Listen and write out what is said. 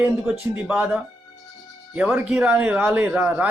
ఎందుకు వచ్చింది బాధ? ఎవరికి రాలే.